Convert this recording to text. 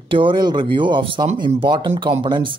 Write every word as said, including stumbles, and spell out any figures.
Pictorial review of some important components.